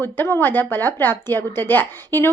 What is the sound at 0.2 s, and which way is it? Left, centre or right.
Speech, left.